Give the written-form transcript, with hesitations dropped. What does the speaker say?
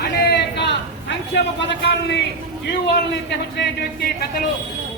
అనేక సంక్షేమ పథకాలని, జీవోల్ని తెచ్చిన వ్యక్తి పెద్దలు.